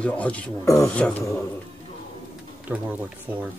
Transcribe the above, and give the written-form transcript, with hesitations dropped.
I just want 700. They're more like 5.